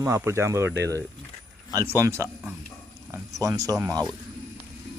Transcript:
Apple ചാമ്പ bud ചെയ്തത്. അൽഫോൻസോ മാവ്.